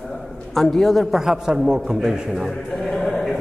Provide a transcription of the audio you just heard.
And the other perhaps are more conventional.